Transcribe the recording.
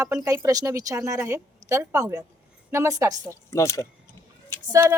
आपण काही प्रश्न विचारणार आहे, तर पाहूयात. नमस्कार सर. नमस्कार. सर.